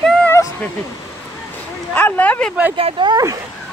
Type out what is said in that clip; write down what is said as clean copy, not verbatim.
Gosh. I love it, but goddamn.